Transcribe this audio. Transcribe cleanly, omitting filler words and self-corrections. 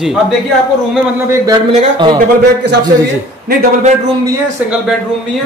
आप देखिए आपको रूम में मतलब एक बेड मिलेगा, एक डबल बेड के हिसाब से भी है, नहीं डबल बेडरूम भी है, सिंगल बेडरूम भी है।